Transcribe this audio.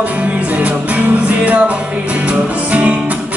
Degrees and I'm losing all my feeling, but I see.